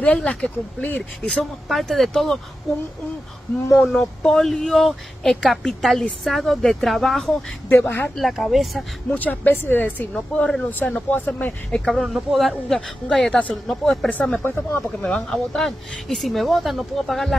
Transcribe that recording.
Reglas que cumplir y somos parte de todo un monopolio capitalizado de trabajo, de bajar la cabeza muchas veces y de decir: no puedo renunciar, no puedo hacerme el cabrón, no puedo dar un galletazo, no puedo expresarme por esta forma porque me van a botar, y si me botan no puedo pagar la